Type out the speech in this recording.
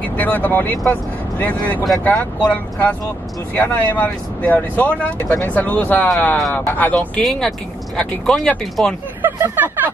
Quintero de Tamaulipas, Leslie de Culiacán, Coral Jasso, Luciana Emma de Arizona. También saludos a Don King, a King Kong y a Pimpón.